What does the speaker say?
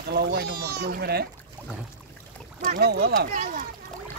គីឡូហើយនោះមកលុងហ្នឹងគីឡូហ៎បង។